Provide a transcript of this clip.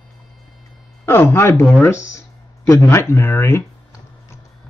Oh, hi, Boris. Good night, Mary.